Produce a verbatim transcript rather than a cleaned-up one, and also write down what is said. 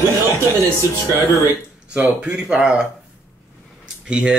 We helped him in his subscriber rate. So PewDiePie, he had.